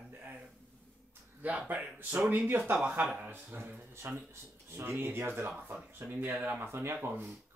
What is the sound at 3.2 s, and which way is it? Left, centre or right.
Speech, right.